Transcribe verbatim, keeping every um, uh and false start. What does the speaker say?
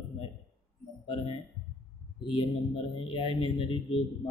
Number हैं, real number हैं या इमेजिनरी जो।